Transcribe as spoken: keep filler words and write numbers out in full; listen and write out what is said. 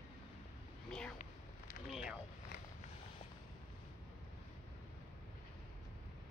Meow. Meow.